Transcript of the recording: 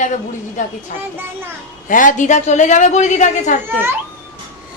যাবে বুড়ি দিদাকে ছাড়তে। হ্যাঁ, দিদা চলে যাবে বুড়ি দিদাকে ছাড়তে।